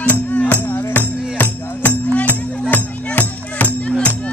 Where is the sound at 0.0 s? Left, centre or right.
Left.